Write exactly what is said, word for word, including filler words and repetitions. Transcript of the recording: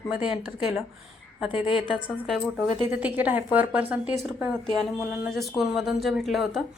मध्ये एंटर केलं. आता इथे येताच काही फोटो वगैरे. तिथे तिकीट आहे पर पर्सन तीस रुपये होती आणि मुलांना जे स्कूलमधून जे भेटलं होतं.